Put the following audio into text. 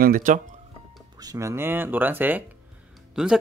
변경됐죠? 보시면은 노란색 눈.